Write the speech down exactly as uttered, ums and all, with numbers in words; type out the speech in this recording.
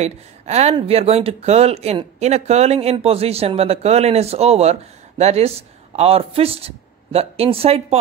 And we are going to curl in. In a curling in position, when the curl in is over, that is our fist, the inside part.